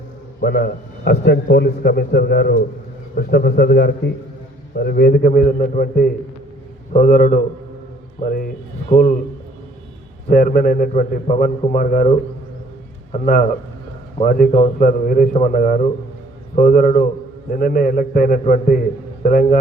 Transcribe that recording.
మన assistant police commissioner గారు కృష్ణప్రసాద్ గారికి, మరి వేదిక మీద ఉన్నటువంటి సోదరుడు మరి స్కూల్ చైర్మన్ అయినటువంటి పవన్ కుమార్ గారు, అన్న మాజీ కౌన్సిలర్ వీరేశమన్న గారు, సోదరుడు నిన్ననే ఎలక్ట్ అయినటువంటి తెలంగాణ.